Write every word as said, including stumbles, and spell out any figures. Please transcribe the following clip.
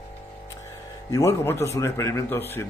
Igual como esto es un experimento